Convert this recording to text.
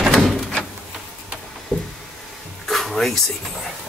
Crazy.